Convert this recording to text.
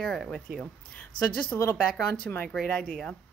it with you. So just a little background to my great idea.